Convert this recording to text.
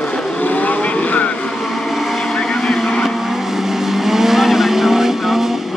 A Nagyon egybe hagyta.